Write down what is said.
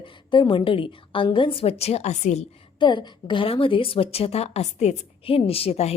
तर मंडळी, अंगण स्वच्छ असेल तर घरामध्ये स्वच्छता असतेच हे निश्चित आहे.